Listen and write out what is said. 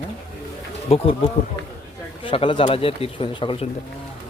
বখুর বখুর সকালে জ্বালা যায় আর কি, সকাল সন্ধ্যা।